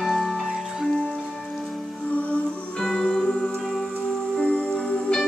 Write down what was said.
What are you doing?